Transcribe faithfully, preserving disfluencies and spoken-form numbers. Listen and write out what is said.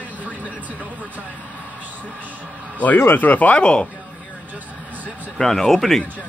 Three minutes in overtime. Well, you went through a five hole. Down here and just zips it. Kind of opening.